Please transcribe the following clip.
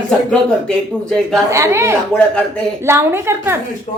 सगळं करते, तू जे अरे! रांगोळ्या काढते. लावणी करतात.